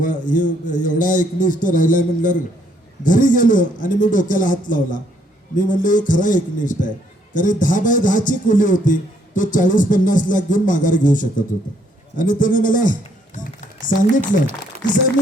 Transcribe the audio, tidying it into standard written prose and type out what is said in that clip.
हे एवढा एकनिष्ठ राहिलाय म्हणल्यावर घरी गेलो आणि मी डोक्याला हात लावला. मी म्हणलो, हे खरा एकनिष्ठ आहे, कारण 10 बाय 10ची खोली होती, तो 40-50 लाख घेऊन माघार घेऊ शकत होता. आणि त्यानं मला सांगितलं की साहेब, मी